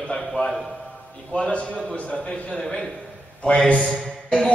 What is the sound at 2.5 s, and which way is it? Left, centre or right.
A man's voice, centre.